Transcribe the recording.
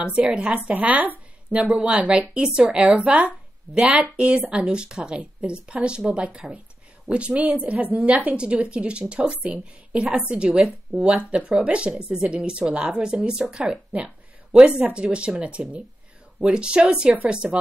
Mamzer, it has to have, number one, right, Isur Erva, that is Anush Karet. That is punishable by Karet, which means it has nothing to do with Kiddushin Tofsim. It has to do with what the prohibition is. Is it an Isur Lav or is it an Isur Karet? Now, what does this have to do with Shimon HaTimni? What it shows here, first of all,